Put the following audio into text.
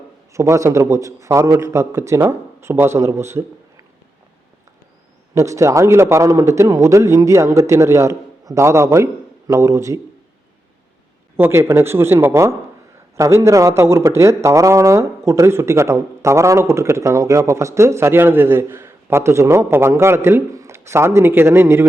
சுபாஷ் Chandra Bose. Forward black கட்சினா சுபாஷ் Chandra Bose. Next, ஆங்கில பாராளுமன்றத்தில் முதல் இந்திய அங்கத்தினர் யார்? தாதாபாய் நவ்ரோஜி. ஓகே, இப்போ நெக்ஸ்ட் கொஸ்டின் பார்ப்போம். ரவீந்திரநாத் தாகூர் பற்றிய தவறான கூற்றை சுட்டிக்காட்டவும். தவறான கூற்று கேட்டிருக்காங்க. ஓகே, அப்போ ஃபஸ்ட்டு சரியானது எது பார்த்து வச்சுக்கணும். இப்போ வங்காளத்தில் சாந்தி நிகேதனை நிறுவினார்.